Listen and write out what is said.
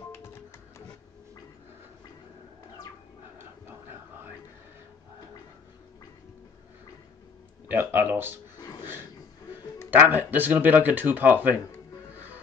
Yep, I lost. Damn it, this is going to be like a two-part thing.